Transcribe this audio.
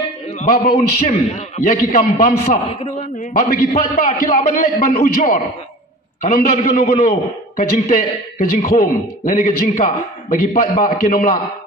Ba unshim ya ki kam bamsap ba bagi pat ba kila ban lek ban ujor kanom don kono kono ka jingte ka jingkhom leni ka jingka bagi pat ba kinomla.